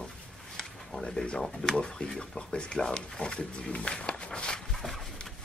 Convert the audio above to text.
En la baisant, de m'offrir pour esclave en cette divine mort.